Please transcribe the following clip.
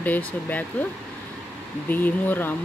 Days back బియ్యము రాము.